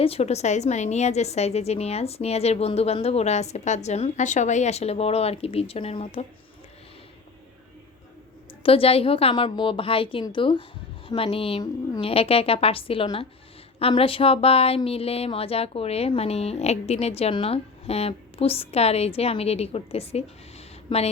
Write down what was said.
ছোট সাইজ, মানে নিয়াজের সাইজে, যে নিয়াজের বন্ধু বান্ধব ওরা আছে 5 জন, আর সবাই আসলে বড় আর কি, 20 জনের মতো। তো যাই হোক, আমার ভাই কিন্তু মানে একা একা পারছিল না, আমরা সবাই মিলে মজা করে মানে একদিনের জন্য ফুচকার এই যে আমি রেডি করতেছি, মানে।